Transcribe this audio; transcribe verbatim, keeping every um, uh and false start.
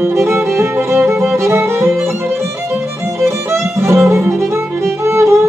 (no speech)